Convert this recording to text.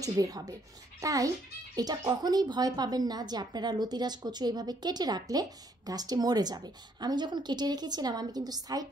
বের হবে। তাই এটা কখনোই ভয় পাবেন না যে আপনারা লতিরাজ কচু এইভাবে কেটে রাখলে গাছটি মরে যাবে। আমি যখন কেটে রেখেছিলাম আমি কিন্তু সাইড